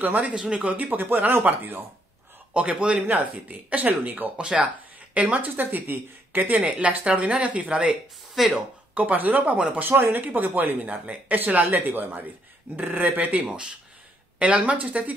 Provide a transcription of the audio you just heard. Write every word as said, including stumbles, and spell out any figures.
De Madrid es el único equipo que puede ganar un partido o que puede eliminar al City. Es el único. O sea, el Manchester City, que tiene la extraordinaria cifra de cero Copas de Europa, bueno, pues solo hay un equipo que puede eliminarle. Es el Atlético de Madrid. Repetimos, el Manchester City.